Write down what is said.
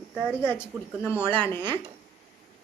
മുത്താറി കാച്ചി കുടിക്കുന്ന മോളാണേ.